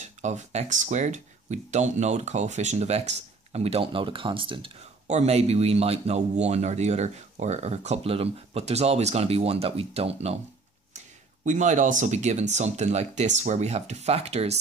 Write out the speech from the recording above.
Of x squared. We don't know the coefficient of x and we don't know the constant. Or maybe we might know one or the other or a couple of them, but there's always going to be one that we don't know. We might also be given something like this where we have the factors.